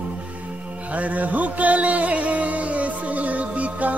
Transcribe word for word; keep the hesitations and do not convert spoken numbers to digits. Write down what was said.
हरहु कलेस।